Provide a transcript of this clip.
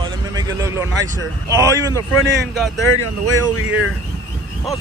Let me make it look a little nicer. Oh, even the front end got dirty on the way over here. Oh,